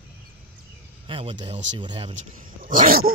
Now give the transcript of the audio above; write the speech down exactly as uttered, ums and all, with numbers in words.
Ah, what the hell, see what happens.